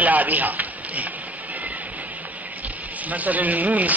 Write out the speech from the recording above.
بها. مثلا النون.